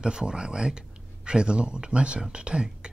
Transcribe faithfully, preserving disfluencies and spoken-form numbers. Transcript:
Before I wake, pray the Lord my soul to take.